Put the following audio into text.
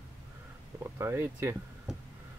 Вот, а эти.